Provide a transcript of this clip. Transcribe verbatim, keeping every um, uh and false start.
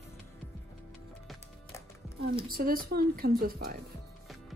Um, so this one comes with five.